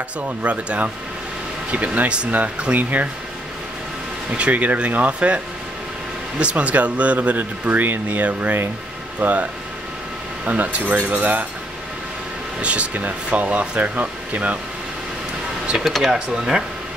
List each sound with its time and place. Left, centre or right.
0.4 s speech: right
4.3 s speech: right
12.6 s speech: right
15.8 s speech: centre
16.1 s speech: centre